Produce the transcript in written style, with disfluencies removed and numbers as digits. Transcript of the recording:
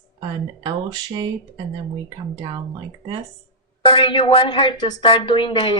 an L shape, and then we come down like this. Sorry, you want her to start doing the